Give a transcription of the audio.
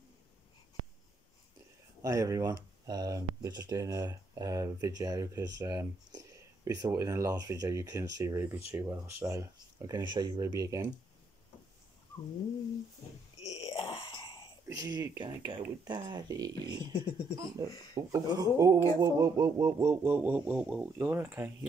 Hi everyone, we're just doing a video because we thought in the last video you couldn't see Ruby too well, so we're going to show you Ruby again. Yeah, she's going to go with Daddy. Look. Oh, oh, oh, whoa, whoa, whoa, whoa, whoa, whoa, whoa, whoa, whoa, whoa. You're okay.